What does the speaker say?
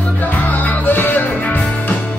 Darling.